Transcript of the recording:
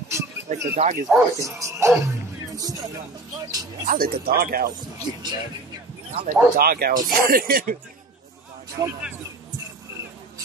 Like the dog is barking. I let the dog out. I let the dog out.